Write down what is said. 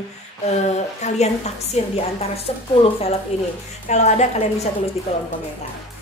kalian taksir di antara 10 velg ini? Kalau ada, kalian bisa tulis di kolom komentar.